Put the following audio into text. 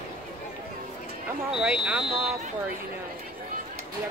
I'm all right. I'm all for, you know, you have.